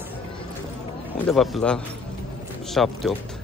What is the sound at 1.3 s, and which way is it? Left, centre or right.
Speech, centre.